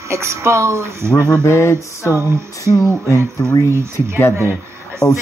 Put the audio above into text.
Expose Riverbed Zone 2 and 3 together.